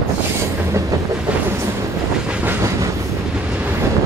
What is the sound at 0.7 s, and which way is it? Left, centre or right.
Train, right.